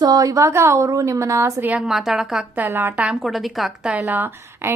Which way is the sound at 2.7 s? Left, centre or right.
Right.